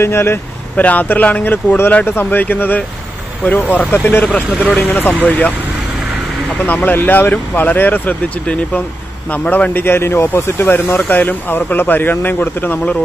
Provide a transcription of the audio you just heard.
കഴിഞ്ഞാൽ ഇപ്പോൾ രാത്രിയിലാണെങ്കിൽ കൂടുതലായിട്ട് സംഭവിക്കുന്നത് ഒരു ഉറക്കത്തിന്റെ ഒരു പ്രശ്നത്തിലൂടെ ഇങ്ങനെ സംഭവിക്കാം. അപ്പം നമ്മളെല്ലാവരും വളരെയേറെ ശ്രദ്ധിച്ചിട്ട് ഇനിയിപ്പം നമ്മുടെ വണ്ടിക്കായാലും ഇനി ഓപ്പോസിറ്റ് വരുന്നവർക്കായാലും അവർക്കുള്ള പരിഗണനയും കൊടുത്തിട്ട് നമ്മൾ.